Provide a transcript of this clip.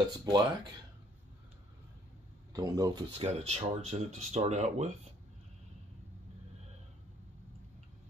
That's black. Don't know if it's got a charge in it to start out with.